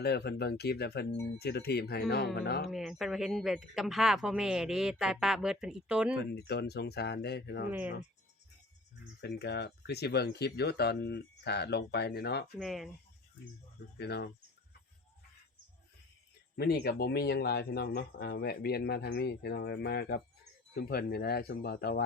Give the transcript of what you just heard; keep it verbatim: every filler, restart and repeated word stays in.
เลยเพิ่นเบิ่งคลิปแล้วเพิ่นซื้อรถถีบให้น้องเพิ่นเนาะ แม่นเพิ่นว่าเห็นแบบกำพร้าพ่อแม่เด้ตายปะเบิดเพิ่นอีต้น เพิ่นนี่ต้นสงสารเด้พี่น้อง แม่น เนาะอืมเพิ่นก็คือสิเบิ่งคลิปอยู่ตอนถ้าลงไปนี่เนาะ แม่น อืมพี่น้องมื้อนี้ก็บ่มีหยังหลายพี่น้องเนาะอ่าแวะเวียนมาทางนี้พี่น้องเอ้ยมากับซุมเพิ่นนี่แหละซุมบ่าวตะวัน